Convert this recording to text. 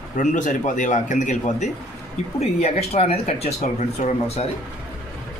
రెండు సరిపోద్ది, ఇలా కిందకి వెళ్ళిపోద్ది. ఇప్పుడు ఈ ఎక్స్ట్రా అనేది కట్ చేసుకోవాలి ఫ్రెండ్స్. చూడండి ఒకసారి.